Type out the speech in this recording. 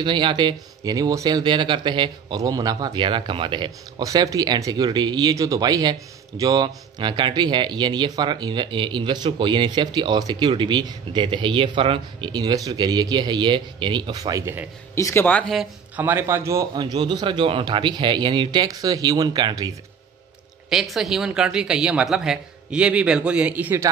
नहीं आते, यानी वो सेल ज़्यादा करते हैं और वो मुनाफा ज़्यादा कमाते हैं। और safety and security, ये जो दुबई है, जो कंट्री है, यानी ये फॉरेन इन्वेस्टर को यानी सेफ्टी और सिक्योरिटी भी देते हैं। ये फॉरेन इन्वेस्टर के लिए क्या है, ये यानी फ़ायदे है। इसके बाद है हमारे पास जो दूसरा जो टॉपिक है, यानी tax haven countries। Tax haven country का ये मतलब है, ये भी बिल्कुल यानी इसी।